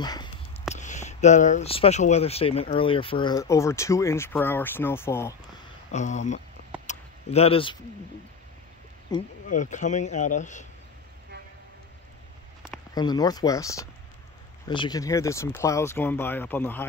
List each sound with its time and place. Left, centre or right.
0.0 s a sound: centre
0.7 s speech: left; by 5.3 s centre
5.9 s speech: left
6.9 s a sound: left
9.1 s speech: centre
9.5 s speech: left
12.9 s speech: centre